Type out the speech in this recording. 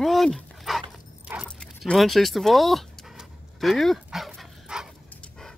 Come on. Do you want to chase the ball? Do you?